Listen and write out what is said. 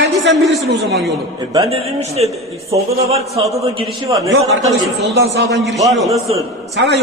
Geldiysen bilirsin o zaman yolu. Ben de dedim işte solda da var, sağda da girişi var. Ne taraftan Yok arkadaşım, girişi? soldan sağdan girişi Var, yok. nasıl? Sana.